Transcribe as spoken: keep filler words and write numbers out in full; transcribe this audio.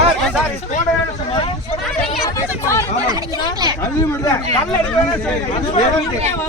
Sir, இது தோண்ட வேணாம்னு சொல்லுங்க. கல் எடுக்க வேணாம்னு சொல்லுங்க.